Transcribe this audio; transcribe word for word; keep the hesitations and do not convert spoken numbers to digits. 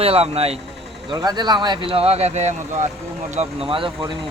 লাভ নাই। দরকার দিলে আমার ফিল হওয়া গেছে, মতলব আজকে মতলব নমাজও পড়িমু।